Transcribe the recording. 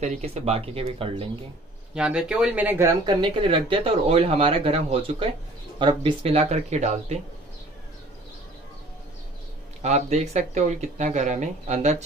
तरीके से बाकी के भी कर लेंगे। यहाँ देखिए ऑयल मैंने गर्म करने के लिए रख दिया था और ऑयल हमारा गर्म हो चुका है और अब बिस्मिल्लाह करके डालते हैं। आप देख सकते हो ऑयल कितना गर्म है, अंदर।